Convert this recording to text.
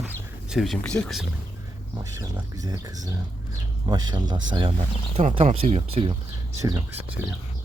Seveceğim güzel kızım benim. Maşallah güzel kızım. Maşallah sayamam. Tamam tamam, seviyorum seviyorum. Seviyorum kızım, seviyorum.